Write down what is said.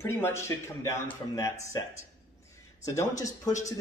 Pretty much should come down from that set. So don't just push to